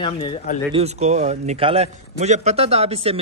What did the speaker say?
हमने ऑलरेडी उसको निकाला है। मुझे पता था आप इससे।